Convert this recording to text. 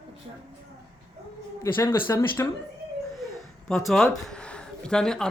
Geçen göstermiştim. Batu Alp bir tane.